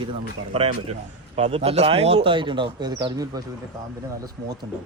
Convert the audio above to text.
നമ്മൾ പറയാൻ പറ്റും. അപ്പൊ അതിപ്പോ പ്രായം നല്ല സ്മൂത്ത് ആയിട്ടുണ്ടാവും. ഏത് കടിഞ്ഞൂൽ പശുവിന്റെ കാമ്പിന് നല്ല സ്മൂത്ത് ഉണ്ടാവും.